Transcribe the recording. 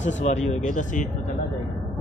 से सवारी होएगा, इधर से तो चला जाएगा।